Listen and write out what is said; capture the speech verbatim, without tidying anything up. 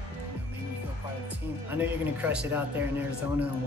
You know, made me feel part of the team. I know you're gonna crush it out there in Arizona.